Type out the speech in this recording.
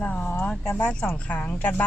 หรอการบ้านสองครั้งการบ้าน